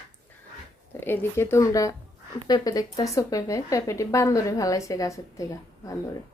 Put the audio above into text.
তো এদিকে তোমরা পেঁপে দেখতেছো, পেঁপেটি বান্দরে ফেলাইছে গাছের থেকে, বান্দরে।